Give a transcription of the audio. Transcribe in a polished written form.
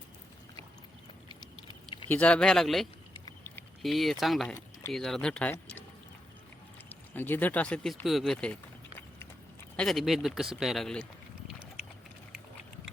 ही जरा भ्यायला लागलंय, ही चांगलं आहे. ही जरा धट आहे आणि जी धट असते तीच पिवे पेत आहे. नाही का? ती भेद भेद कसं प्यायला लागले.